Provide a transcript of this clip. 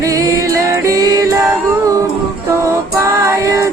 લડી લઘુ તો પાય.